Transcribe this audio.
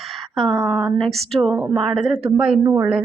Next ಮಾಡಿದ್ರೆ ತುಂಬ ಇನ್ನೂ ಒಳ್ಳೆಯದು.